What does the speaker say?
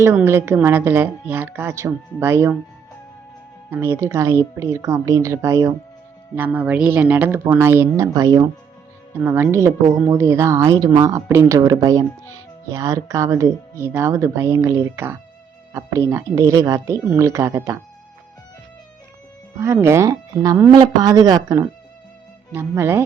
உங்களுக்கு மனதில் யாருக்காச்சும் பயம், நம்ம எதிர்காலம் எப்படி இருக்கும் அப்படின்ற பயம், நம்ம வழியில் நடந்து போனால் என்ன பயம், நம்ம வண்டியில் போகும்போது எதாவது ஆயிடுமா அப்படின்ற ஒரு பயம், யாருக்காவது ஏதாவது பயங்கள் இருக்கா அப்படின்னா இந்த இறை வார்த்தை உங்களுக்காகத்தான். பாருங்க, நம்மளை பாதுகாக்கணும், நம்மளை.